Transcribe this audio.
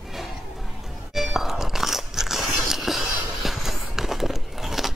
(no speech)